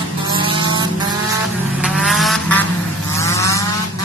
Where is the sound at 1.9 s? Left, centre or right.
Centre.